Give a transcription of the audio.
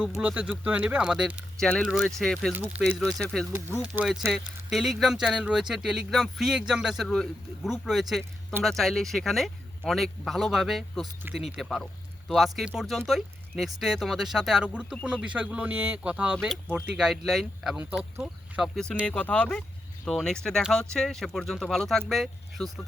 গ্রুপগুলোতে যুক্ত হয়ে নেবে। আমাদের চ্যানেল রয়েছে, ফেসবুক পেজ রয়েছে, ফেসবুক গ্রুপ রয়েছে, টেলিগ্রাম চ্যানেল রয়েছে, Telegram free exam ব্যাচের গ্রুপ রয়েছে। তোমরা চাইলে সেখানে অনেক ভালোভাবে প্রস্তুতি নিতে পারো। তো আজকে এই পর্যন্তই। নেক্সটে তোমাদের সাথে আরও গুরুত্বপূর্ণ বিষয়গুলো নিয়ে কথা হবে, ভর্তি গাইডলাইন এবং তথ্য সব কিছু নিয়ে কথা হবে। তো নেক্সটে দেখা হচ্ছে, সে পর্যন্ত ভালো থাকবে, সুস্থ।